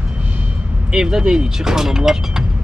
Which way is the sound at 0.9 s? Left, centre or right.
Centre.